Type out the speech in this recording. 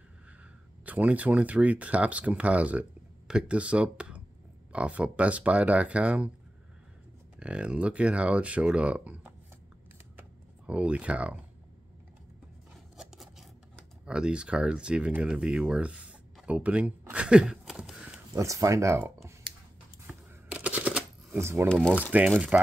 2023 Topps Composite. Pick this up off of bestbuy.com and look at how it showed up. Holy cow. Are these cards even going to be worth opening? Let's find out. This is one of the most damaged boxes.